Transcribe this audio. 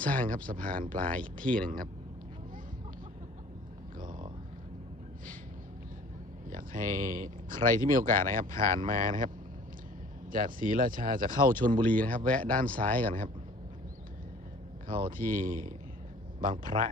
สร้างครับสะพานปลาอีกที่หนึ่งครับ ก็ อยากให้ใครที่มีโอกาสนะครับ ผ่านมานะครับ จากศรีราชาจะเข้าชลบุรีนะครับ แวะด้านซ้ายก่อนครับ เข้าที่ บางพระ